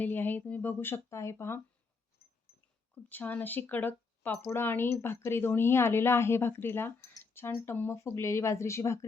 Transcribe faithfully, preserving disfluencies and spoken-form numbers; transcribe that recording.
आहे. तुम्ही बघू शकता आहे पहा, खूप छान अशी कडक पापुडा आणि भाकरी दोन्हीही आलेला आहे. भाकरीला छान टम्म फुगलेली बाजरीची भाकरी.